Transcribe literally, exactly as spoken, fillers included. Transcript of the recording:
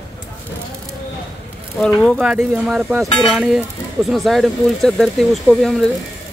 और वो गाड़ी भी हमारे पास पुरानी है, उसमें साइड में पूरी चादर थी, उसको भी हमने।